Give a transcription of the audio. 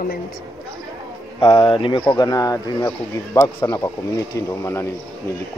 Nimekuwaga na dream ya ku give back sana kwa community, ndio maana nilikuja.